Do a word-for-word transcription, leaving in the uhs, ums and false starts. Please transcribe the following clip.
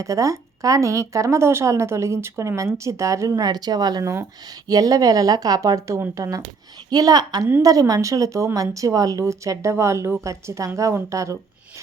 కదా. కానీ కర్మదోషాలను తొలగించుకొని మంచి దారిలో నడిచే వాళ్ళను ఎల్లవేళలా కాపాడుతూ ఉంటాను. ఇలా అందరి మనుషులతో మంచి వాళ్ళు, చెడ్డవాళ్ళు ఖచ్చితంగా ఉంటారు.